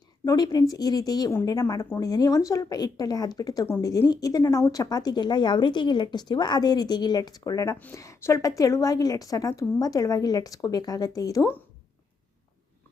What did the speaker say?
ನೋಡಿ ಫ್ರೆಂಡ್ಸ್, ಈ ರೀತಿಯಾಗಿ ಉಂಡೆನ ಮಾಡ್ಕೊಂಡಿದ್ದೀನಿ. ಒಂದು ಸ್ವಲ್ಪ ಹಿಟ್ಟಲ್ಲೇ ಹಾಕ್ಬಿಟ್ಟು ತೊಗೊಂಡಿದ್ದೀನಿ. ಇದನ್ನು ನಾವು ಚಪಾತಿಗೆಲ್ಲ ಯಾವ ರೀತಿಗೆ ಲಟ್ಟಿಸ್ತೀವೋ ಅದೇ ರೀತಿಗೆ ಲಟ್ಟಿಸ್ಕೊಳ್ಳೋಣ. ಸ್ವಲ್ಪ ತೆಳುವಾಗಿ ಲಟ್ಸೋಣ, ತುಂಬ ತೆಳುವಾಗಿ ಲಟ್ಟಿಸ್ಕೋಬೇಕಾಗತ್ತೆ ಇದು.